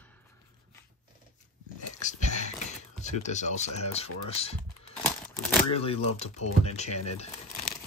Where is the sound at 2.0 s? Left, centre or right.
Left.